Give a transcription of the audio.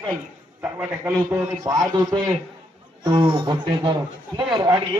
चांगला टॅकल होतोय आणि बाद होतोय तो घोटणेकर प्लेअर आणि.